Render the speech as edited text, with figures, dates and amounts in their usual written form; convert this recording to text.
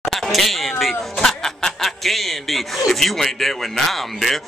Candy. Candy. If you ain't there when I'm there,